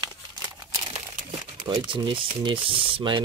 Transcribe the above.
Pokoknya jenis-jenis mainan.